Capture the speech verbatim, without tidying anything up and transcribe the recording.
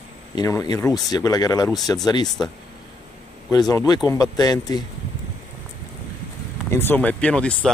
in, in Russia, quella che era la Russia zarista. Quelli sono due combattenti. Insomma, è pieno di statue.